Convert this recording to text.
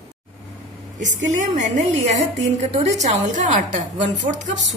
इसके लिए मैंने लिया है 3 कटोरी चावल का आटा, 1/4 कप।